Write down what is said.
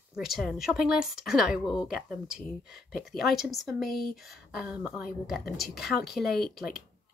Return shopping list, and I will get them to pick the items for me. I will get them to calculate like